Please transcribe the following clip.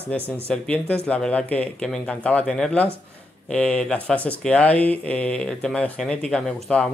En serpientes, la verdad que me encantaba tenerlas. Las frases que hay, el tema de genética me gustaba.